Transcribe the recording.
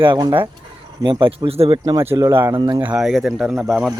కాకుండా మేము పచ్చి పులుసుతో పెట్టిన మా చెల్లెళ్ళు ఆనందంగా హాయిగా తింటారు. నా బామర్ది.